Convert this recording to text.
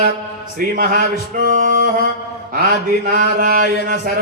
Shri మహావిష్ణోః Adinarayana.